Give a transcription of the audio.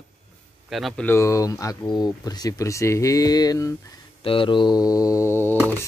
Karena belum aku bersih-bersihin, terus.